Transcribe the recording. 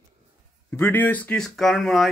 Video इसकी इस कारण बनाई।